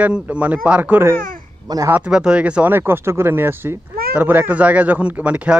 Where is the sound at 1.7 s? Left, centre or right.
Right.